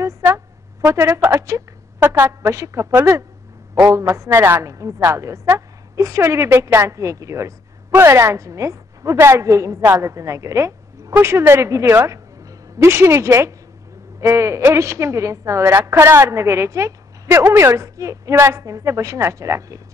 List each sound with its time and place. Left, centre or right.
0.0 s a sound: right
0.9 s a woman's voice: right
2.5 s a woman's voice: right
3.9 s a woman's voice: right